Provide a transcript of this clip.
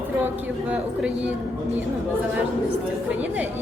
Років Україні, ну, незалежності України.